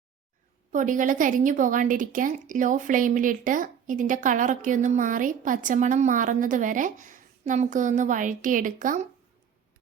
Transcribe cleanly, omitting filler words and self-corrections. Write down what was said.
പൊടികൾ കരിഞ്ഞു പോകാണ്ടിരിക്കാൻ ലോ ഫ്ലെയിമിലിട്ട് ഇതിന്റെ കളറൊക്കെ ഒന്ന് മാറി പച്ചമണം മാറുന്നത് വരെ നമുക്കൊന്ന് വഴറ്റിയെടുക്കാം.